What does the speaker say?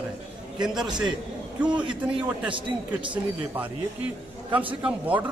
है केंद्र से क्यों इतनी वो टेस्टिंग किट्स नहीं ले पा रही है कि कम से कम बॉर्डर।